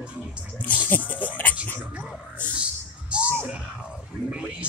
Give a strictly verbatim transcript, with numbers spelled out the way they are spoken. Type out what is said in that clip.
So now, ladies.